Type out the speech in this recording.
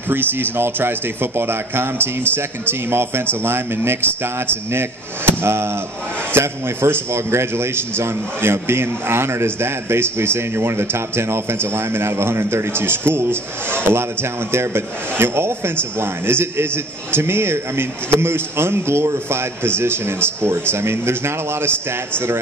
Preseason All-Tri-State Football.com team, second team offensive lineman Nick Stotz. And Nick, definitely, first of all, congratulations on being honored as that, basically saying you're one of the top 10 offensive linemen out of 132 schools. A lot of talent there, but offensive line, is it to me, I mean, the most unglorified position in sports? I mean, there's not a lot of stats that are